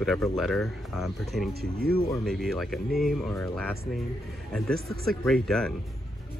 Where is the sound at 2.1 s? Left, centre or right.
Centre.